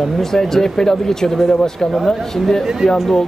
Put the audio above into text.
Münir Sayar CHP'li adı geçiyordu belediye başkanlığına. Şimdi bir anda oldu.